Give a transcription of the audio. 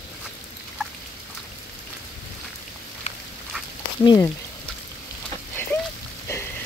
Mírenme.